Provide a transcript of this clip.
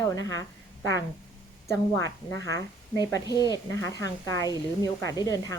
ยวนะคะ ต่างจังหวัดนะคะ ในประเทศนะคะ ทางไกลหรือมีโอกาสได้เดินทาง